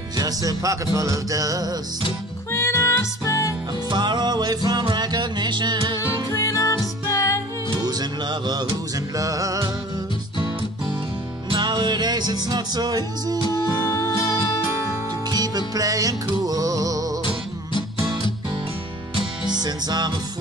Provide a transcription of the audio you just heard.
Just a pocket full of dust. Queen of Spades. I'm far away from recognition. Queen of Spades. Who's in love or who's in lust? Nowadays it's not so easy to keep it playing cool. Since I'm a fool.